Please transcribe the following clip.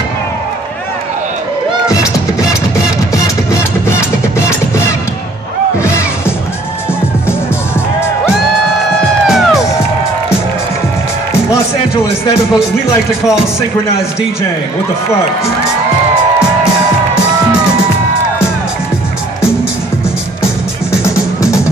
Los Angeles, that is what we like to call synchronized DJing. What the fuck?